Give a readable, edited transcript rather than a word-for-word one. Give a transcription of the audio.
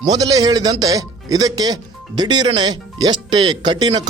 ಮೊದಲೇ ಹೇಳಿದಂತೆ ಇದಕ್ಕೆ ದಿಢೀರನೆ ಎಷ್ಟೇ ಕಠಿಣ.